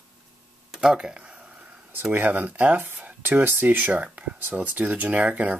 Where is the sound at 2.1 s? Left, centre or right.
Right.